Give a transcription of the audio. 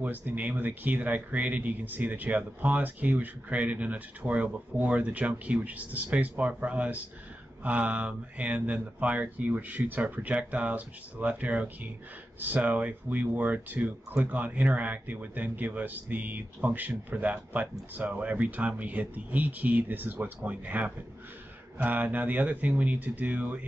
Was the name of the key that I created. You can see that you have the pause key, which we created in a tutorial before, the jump key, which is the spacebar for us, and then the fire key, which shoots our projectiles, which is the left arrow key. So if we were to click on interact, it would then give us the function for that button. So every time we hit the E key, this is what's going to happen. Now the other thing we need to do